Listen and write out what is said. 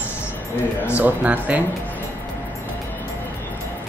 Suot natin.